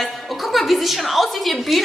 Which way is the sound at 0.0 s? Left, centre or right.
Centre.